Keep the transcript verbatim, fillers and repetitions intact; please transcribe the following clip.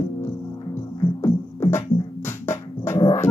(no speech)